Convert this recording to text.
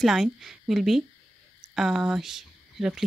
Line will be roughly.